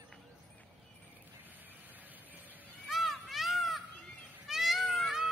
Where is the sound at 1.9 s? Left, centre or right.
Right.